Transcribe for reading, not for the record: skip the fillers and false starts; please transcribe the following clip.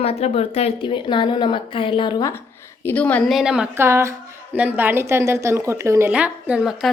ಮಾತ್ರ ಬರ್ತಾ ಇರ್ತೀವಿ, ನಾನು ನಮ್ಮ ಅಕ್ಕ ಎಲ್ಲರೂ. ಇದು ಮೊನ್ನೆ ನಮ್ಮ ಅಕ್ಕ ನನ್ನ ಬಾಣಿತನದಲ್ಲಿ ತಂದು ಕೊಟ್ಲು ಇವನ್ನೆಲ್ಲ. ನನ್ನ ಅಕ್ಕ.